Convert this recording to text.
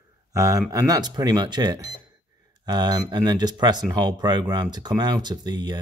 And that's pretty much it. And then just press and hold program to come out of the